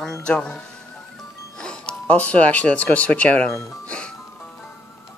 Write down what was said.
I'm done. Also, actually, let's go switch out.